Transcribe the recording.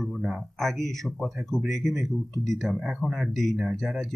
না। আগে এসব কথায় খুব রেগে মেগে উত্তর দিতাম, এখন আর দেই না। যারা।